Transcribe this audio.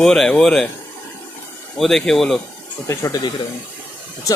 वो रहे, वो रहे, वो देखिए, वो लोग छोटे छोटे दिख रहे हैं।